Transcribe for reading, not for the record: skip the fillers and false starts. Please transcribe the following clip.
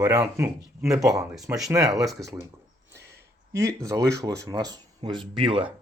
Варіант, ну, непоганий, смачне, але з кислинкою. І залишилось у нас ось біле.